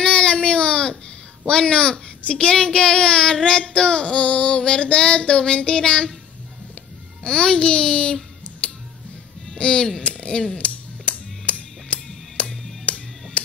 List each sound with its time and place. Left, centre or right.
0.0 s baby cry: left
1.5 s a child's voice: left
7.2 s a child's voice: left
9.6 s speech: left
10.6 s music: left